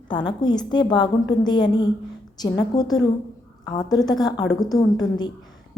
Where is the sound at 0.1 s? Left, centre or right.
Centre.